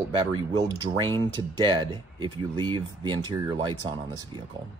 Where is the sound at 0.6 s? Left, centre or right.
Centre.